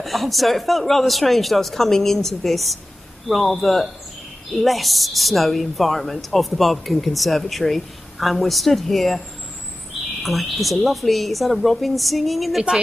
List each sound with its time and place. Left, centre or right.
0.0 s speech: centre
10.2 s speech: centre